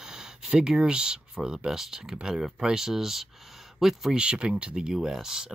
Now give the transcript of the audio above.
figures for the best competitive prices with free shipping to the U.S.